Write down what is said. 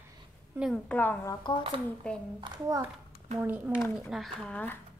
1 กล่องแล้วก็จะมีเป็นพวกโมนิโมนินะคะ